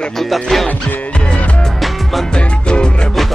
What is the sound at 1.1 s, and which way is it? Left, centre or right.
Music, left.